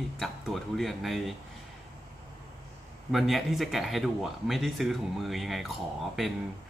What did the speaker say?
จับตัวทุเรียนใน วันนี้ที่จะแกะให้ดูอ่ะไม่ได้ซื้อถุงมือยังไงขอเป็น